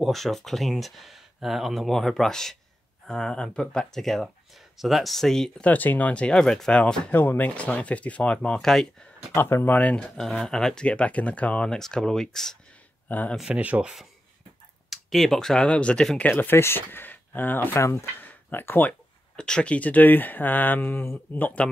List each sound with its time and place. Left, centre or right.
0.0 s speech: centre
5.6 s speech: left
7.1 s speech: left; by 9.1 s centre
9.4 s speech: left
9.7 s speech: centre
10.1 s speech: centre
13.1 s speech: left
13.5 s speech: centre
14.9 s speech: centre
16.3 s speech: left
18.2 s a sound: left
19.3 s speech: centre; by 21.5 s left